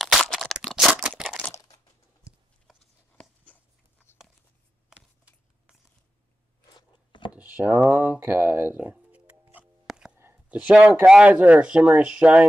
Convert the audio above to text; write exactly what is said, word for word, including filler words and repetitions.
DeShone Kizer. DeShone Kizer, shimmery shiny.